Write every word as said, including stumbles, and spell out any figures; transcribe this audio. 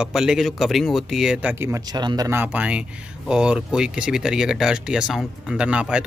पल्ले के जो कवरिंग होती है ताकि मच्छर अंदर ना आ पाएँ और कोई किसी भी तरीके का डस्ट या साउंड अंदर ना आ पाए।